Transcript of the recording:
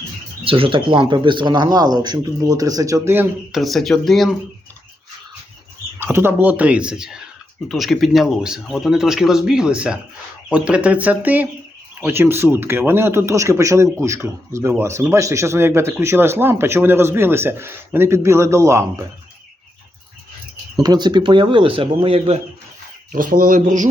Це вже так лампи швидко нагнали. В общем, тут було 31, 31, а тут було 30. Ну, трошки піднялося. От вони трошки розбіглися. От при 30, очим сутки, вони отут трошки почали в кучку збиватися. Ну, бачите, зараз вони якби так включилась лампа, чого вони розбіглися, вони підбігли до лампи. Ну, в принципі, появилися, бо ми якби розпалили буржуйку.